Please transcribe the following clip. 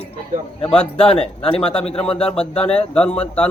ને બધાને નાની માતા મિત્ર મંડળ બધાને ધન મન તન.